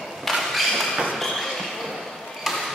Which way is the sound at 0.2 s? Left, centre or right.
Centre.